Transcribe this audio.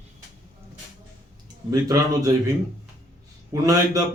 मित्रांनो, जय भीम. पुन्हा एकदा.